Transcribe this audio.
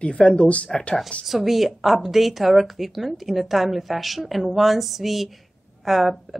defend those attacks? So we update our equipment in a timely fashion, and once we